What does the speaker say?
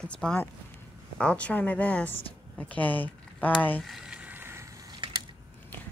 Spot. I'll try my best. Okay, bye.